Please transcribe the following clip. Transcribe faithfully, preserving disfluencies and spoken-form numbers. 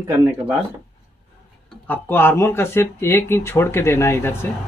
करने के बाद आपको आर्मोल का शेप एक इंच छोड़ के देना है इधर से।